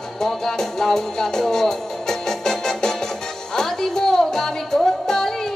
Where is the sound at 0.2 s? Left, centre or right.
Centre.